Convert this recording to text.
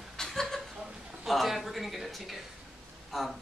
Oh, Dad, we're gonna get a ticket.